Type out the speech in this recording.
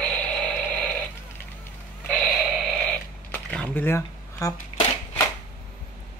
Kita ambil ya. Hap.